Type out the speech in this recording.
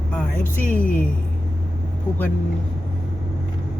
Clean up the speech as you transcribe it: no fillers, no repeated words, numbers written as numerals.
FC ผู้เพิ่น